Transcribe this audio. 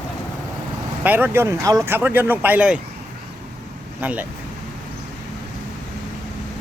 ไปรถยนต์เอาขับรถยนต์ลงไปเลย นั่นแหละ